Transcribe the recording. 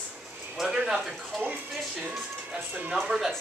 Whether or not the coefficient, that's the number that's